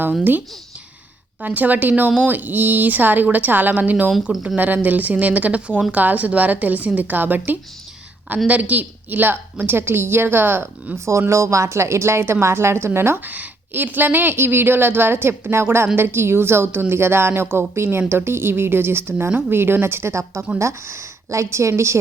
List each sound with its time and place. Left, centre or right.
1.4 s speech: right
10.9 s a woman's voice: right
13.2 s speech: right
20.6 s a woman's voice: right